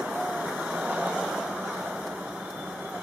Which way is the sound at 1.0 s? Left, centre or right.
Centre.